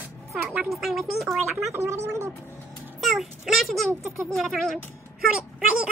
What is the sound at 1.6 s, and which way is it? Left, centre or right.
Speech, right.